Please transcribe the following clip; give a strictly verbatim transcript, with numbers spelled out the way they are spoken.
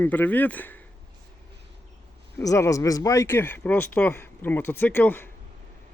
Привіт! Зараз без байки, просто про мотоцикл.